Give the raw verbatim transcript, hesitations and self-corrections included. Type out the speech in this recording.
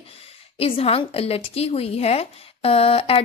Is hung, लटकी हुई है। एट।